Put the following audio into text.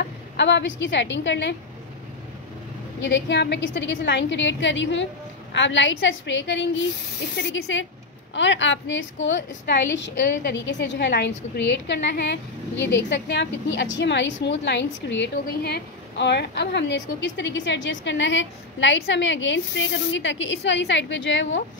अब आप इसकी सेटिंग कर लें। ये देखें आप, मैं किस तरीके से लाइन क्रिएट कर रही हूँ। आप लाइट सा स्प्रे करेंगी इस तरीके से और आपने इसको स्टाइलिश तरीके से जो है लाइंस को क्रिएट करना है। ये देख सकते हैं आप कितनी अच्छी हमारी smooth lines create हो गई हैं। और अब हमने इसको किस तरीके से एडजस्ट करना है, लाइट सा मैं अगेन स्प्रे करूँगी ताकि इस वाली साइड पे जो है वो।